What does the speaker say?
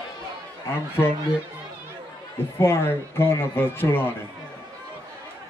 I'm from the far corner of Trelawny.